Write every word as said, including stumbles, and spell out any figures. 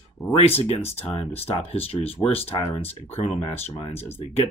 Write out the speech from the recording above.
Race against time to stop history's worst tyrants and criminal masterminds as they get